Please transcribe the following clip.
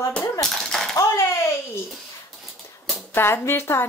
Olabilir mi? Oley! Ben bir tane.